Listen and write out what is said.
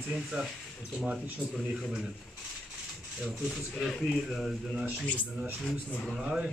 Licenca avtomatično preneha veljati. Evo, to so sklepi današnje ustne obravnave.